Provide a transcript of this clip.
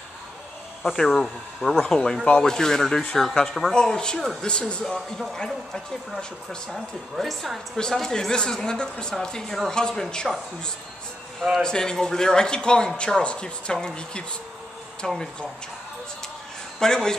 Okay, we're rolling. Paul, would you introduce your customer? Oh, sure. This is, you know, I can't pronounce your Crisanti, right? Crisanti. Crisanti, and this is Linda Crisanti and her husband, Chuck, who's standing over there. I keep calling him Charles. He keeps telling me to call him Charles. But anyways,